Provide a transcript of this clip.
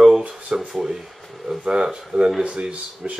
Gold, 740 of that, and then there's these.